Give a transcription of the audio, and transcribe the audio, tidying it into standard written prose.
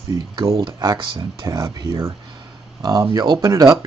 The gold accent tab here. You open it up.